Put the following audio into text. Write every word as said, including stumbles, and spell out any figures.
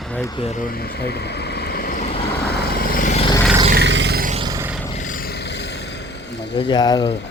રાયપીયા રોડની સાઈડમાં. જોજે આ.